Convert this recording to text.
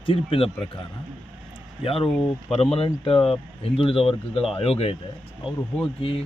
ತೀರ್ಪಿನ ಪ್ರಕಾರ ಯಾರು ಪರ್ಮನೆಂಟ್ ಹಿಂದುಳಿದ ವರ್ಗಗಳ ಆಯೋಗ ಇದೆ, ಅವರು ಹೋಗಿ.